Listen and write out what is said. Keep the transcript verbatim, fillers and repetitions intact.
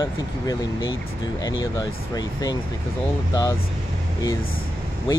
Don't think you really need to do any of those three things, because all it does is